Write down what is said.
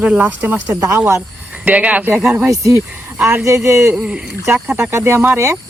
লাস্টে মাস্টে দাও আর ড্যাগার পাইছি। আর যে যে জাখা টাকা দিয়ে মারে।